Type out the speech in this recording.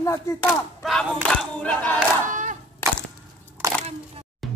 Kita Pramuka Muratara.